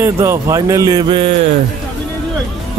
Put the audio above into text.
ତ ଫାଇନାଲି ଏବେ।